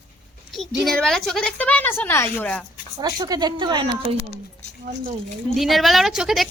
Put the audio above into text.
দিনের বেলা চোখে দেখতে পায় না সোনাই ওরা। ওরা চোখে দেখতে পায় না তো, ওই জন্য অন্ধ হয়ে যায়। দিনের বেলা ওরা চোখে দেখতে।